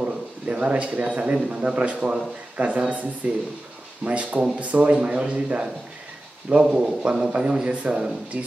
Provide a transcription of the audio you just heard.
Levar as crianças, além de mandar para a escola, casar-se cedo, mas com pessoas maiores de idade. Logo, quando apanhamos essa notícia,